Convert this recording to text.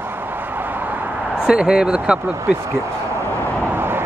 Sit here with a couple of biscuits.